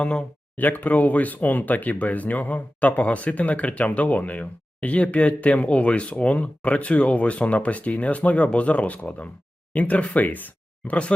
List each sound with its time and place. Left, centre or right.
0.0 s speech: centre
0.5 s speech: left